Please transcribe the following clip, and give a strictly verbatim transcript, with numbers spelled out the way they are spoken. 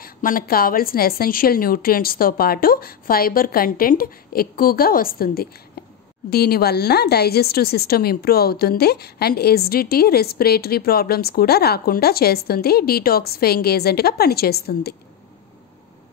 మనకు కావాల్సిన ఎసెన్షియల్ న్యూట్రియంట్స్తో పాటు ఫైబర్ కంటెంట్ ఎక్కువగా వస్తుంది. దీనివలన digestive system improve అవుతుంది and acidity, respiratory problems కూడా రాకుండా చేస్తుంది. డీటాక్సిఫైయింగ్ ఏజెంట్గా పనిచేస్తుంది.